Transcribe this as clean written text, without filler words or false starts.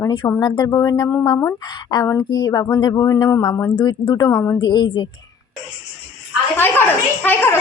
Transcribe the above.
মানে সোমনাথদের বউয়ের নামও মামুন, এমনকি বাপনদের বউয়ের নামও মামুন, দুটো মামুন দিয়ে এই যে। হাই করো, হাই করো।